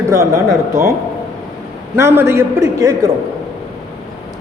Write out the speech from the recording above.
அல்லான்னு அர்த்தம். நாம் அதை எப்படி கேட்கிறோம்?